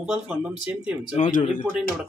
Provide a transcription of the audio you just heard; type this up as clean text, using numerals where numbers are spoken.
Mobile फोनमा पनि same त्यही हुन्छ। इम्पोर्टेन्ट एउटा।